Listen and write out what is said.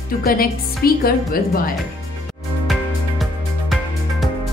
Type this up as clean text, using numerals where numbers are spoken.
To connect speaker with wire.